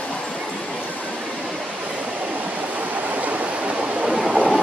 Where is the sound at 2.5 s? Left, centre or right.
Right.